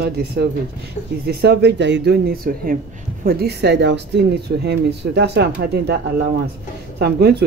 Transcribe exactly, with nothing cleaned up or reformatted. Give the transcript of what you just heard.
Not the selvage. It's the selvage that you don't need to hem. For this side, I'll still need to hem it, so that's why I'm adding that allowance. So I'm going to